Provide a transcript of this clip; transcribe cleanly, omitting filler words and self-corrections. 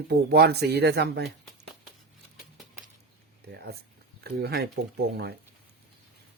ปลูกบอนสีได้ซ้ำไป แต่คือให้โป่งๆหน่อย